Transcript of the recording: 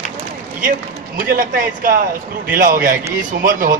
ये मुझे लगता है इसका स्क्रू ढीला हो गया है कि इस उम्र में होता।